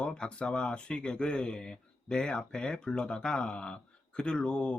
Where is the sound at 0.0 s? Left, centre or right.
Centre.